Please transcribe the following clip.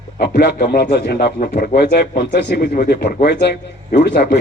आपल्या कमळाचा झेंडा आपण फडकवायचा आहे, पंचायत समितीमध्ये फडकवायचा आहे, एवढीच अपेक्षा.